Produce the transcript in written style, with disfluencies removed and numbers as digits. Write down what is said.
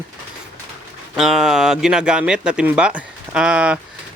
ginagamit na timba.